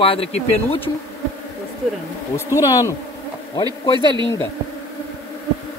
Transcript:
Quadro aqui, penúltimo. Costurando. Costurando. Olha que coisa linda.